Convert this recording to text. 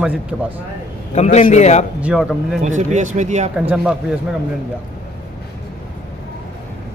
मस्जिद के पास। कंप्लेन दिए आप? जी हाँ, कंप्लेन। कौन से PS में दिया आप? कंचनबाग PS में कंप्लेन दिया।